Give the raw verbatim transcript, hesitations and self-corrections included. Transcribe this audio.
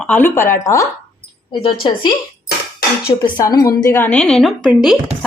ఆలు పరాటా. ఇది వచ్చేసి మీకు చూపిస్తాను. ముందుగానే నేను పిండి.